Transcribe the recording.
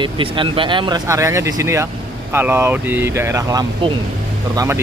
Bis NPM rest areanya di sini ya. Kalau di daerah Lampung, terutama di